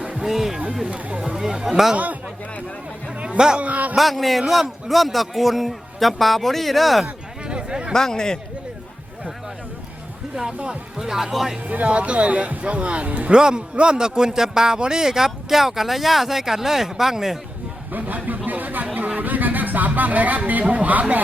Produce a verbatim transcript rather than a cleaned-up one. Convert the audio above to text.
นี่มันอยู่ บัง บังบังนี่ร่วมร่วมตระกูลจำปาบุรีเด้อ บังนี่ ที่ดาต้อย ที่ดาต้อยเลยช่องหานี่ ร่วมร่วมตระกูลจำปาบุรีครับแก้วกันระยะใส่กันเลยบังนี่ อยู่ด้วยกันทั้งสามบ้างเลยครับ มีภูผาหมอ